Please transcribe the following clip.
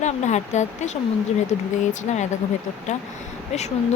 আমরা হাঁটতে হাঁটতে সব মন্দিরের ভেতর ঢুকে গেছিলাম। দেখো ভেতরটা বেশ সুন্দর।